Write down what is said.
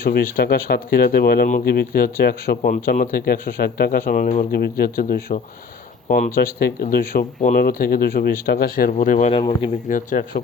220 টাকা। সাতক্ষীরাতে ব্রয়লার মুরগি বিক্রি হচ্ছে 155 থেকে 160 টাকা। সোনালী মুরগি বিক্রি হচ্ছে 250 থেকে 215 থেকে 220 টাকা। শেরপুরে ব্রয়লার মুরগি বিক্রি হচ্ছে 100।